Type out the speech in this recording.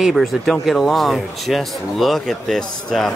Neighbors that don't get along. Dude, just look at this stuff.